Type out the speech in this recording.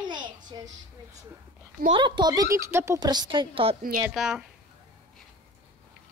Nećeš. Mora pobednik da poprsta to njega.